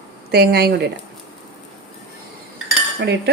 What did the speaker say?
തേങ്ങായും കൂടി ഇടാം. കൂടി ഇട്ട്.